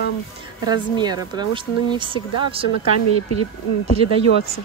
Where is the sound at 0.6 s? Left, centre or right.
Centre.